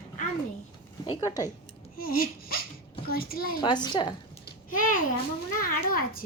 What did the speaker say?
আর নেই। এই কটাই? হ্যাঁ, কষ্ট লাগে। পাঁচটা? হ্যাঁ, আমার মনে হয় আরো আছে।